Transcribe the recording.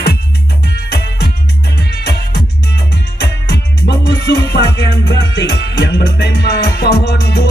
Mengusung pakaian batik yang bertema pohon.